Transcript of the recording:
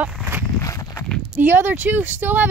The other two still haven't.